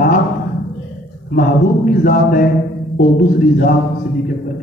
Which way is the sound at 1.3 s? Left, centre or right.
Left.